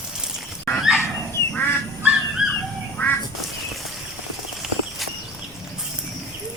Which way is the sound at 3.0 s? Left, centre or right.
Centre.